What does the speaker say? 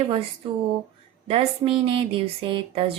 વસ્તુઓ દસમીને દિવસે તજવી.